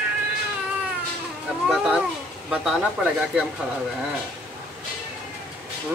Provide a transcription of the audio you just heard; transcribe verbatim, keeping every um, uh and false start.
अब बता बताना पड़ेगा कि हम खड़ा हुए हैं।